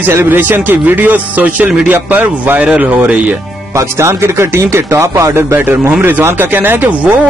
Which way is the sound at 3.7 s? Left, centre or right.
Right.